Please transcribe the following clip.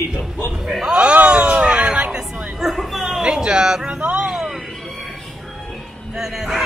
Oh, I like this one. Paint job. Ramon. Da, da, da.